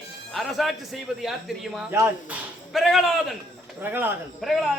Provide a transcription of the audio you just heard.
அரசாட்சி செய்வது யார் தெரியுமா? யார்? பிரகலாதன். பிரகலாதன். பிரகலாதன்.